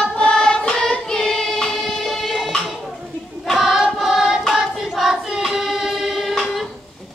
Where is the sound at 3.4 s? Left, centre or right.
Centre.